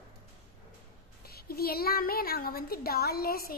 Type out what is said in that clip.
இது எல்லாமே நாங்கள் வந்து டால்லே.